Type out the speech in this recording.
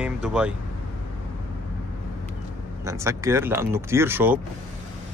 دبي. لنسكر لأنه كتير شوب.